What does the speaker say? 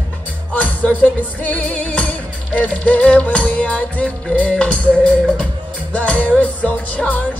A certain mystique is there when we are together. The air is so charged.